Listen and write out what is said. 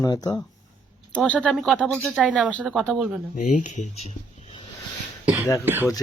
নয় তো। তোমার সাথে আমি কথা বলতে চাই না, আমার সাথে কথা বলবে না। এই খেয়েছি, দেখো।